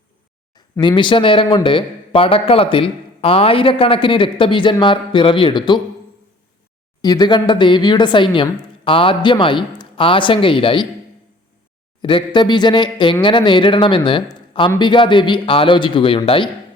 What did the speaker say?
നിമിഷ നേരം കൊണ്ട് പടക്കളത്തിൽ ആയിരക്കണക്കിന് രക്തബീജന്മാർ പിറവിയെടുത്തു. ഇത് കണ്ട ദേവിയുടെ സൈന്യം ആദ്യമായി ആശങ്കയിലായി. രക്തബീജനെ എങ്ങനെ നേരിടണമെന്ന് അംബികാദേവി ആലോചിക്കുകയുണ്ടായി.